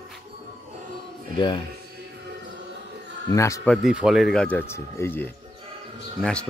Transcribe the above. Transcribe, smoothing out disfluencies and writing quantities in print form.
এটা নাশপাতি ফলের গাছ আছে, এই যে।